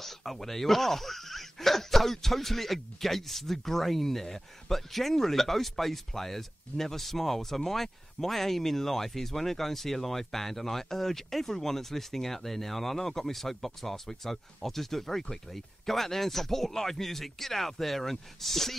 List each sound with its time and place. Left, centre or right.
0.0 s speech: centre